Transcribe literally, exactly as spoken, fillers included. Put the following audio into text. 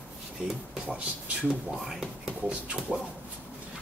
eight plus two y equals twelve.